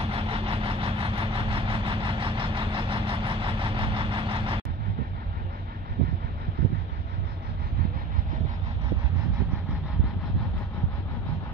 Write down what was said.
(no speech)